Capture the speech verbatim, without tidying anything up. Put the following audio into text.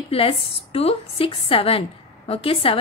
Plus two six seven. Okay, seven.